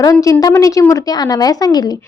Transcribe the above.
चिंतामणीची मूर्ती आणावयास सांगितली.